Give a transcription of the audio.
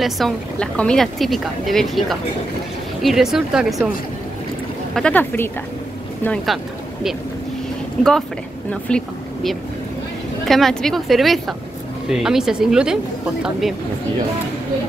Son las comidas típicas de Bélgica. Y resulta que son patatas fritas, nos encanta, bien. Gofres, nos flipan, bien. ¿Qué más típico? Cerveza. Sí. A mí sin gluten, pues también.